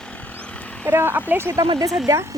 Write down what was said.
तर आपल्या शेतामध्ये सध्या.